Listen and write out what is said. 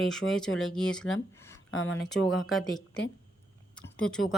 Fresh হয়ে চলে গিয়েছিলাম মানে চোখ আঁকা দেখতে। তো চোখ।